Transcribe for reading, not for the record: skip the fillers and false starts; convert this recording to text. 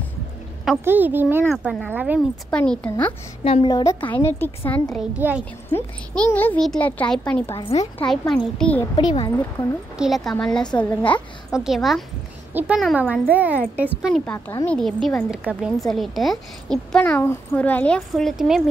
Okay, இதையுமே நான் இப்போ நல்லாவே மிக்ஸ் பண்ணிட்டேன்னா நம்மளோட kinetic sand ready ஆகிடும். நீங்களும் வீட்டில் ட்ரை பண்ணி பாருங்கள். ட்ரை பண்ணிவிட்டு எப்படி வந்திருக்கணும் கீழே கமெண்டில் சொல்லுங்கள். ஓகேவா? இப்போ நம்ம வந்து டெஸ்ட் பண்ணி பார்க்கலாம் இது எப்படி வந்திருக்கு அப்படின்னு சொல்லிட்டு. இப்போ நான் ஒரு வழியாக ஃபுல்லுத்தையுமே.